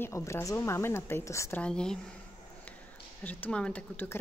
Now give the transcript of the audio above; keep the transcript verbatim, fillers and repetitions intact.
Obrazov máme na tejto strane. Takže tu máme takúto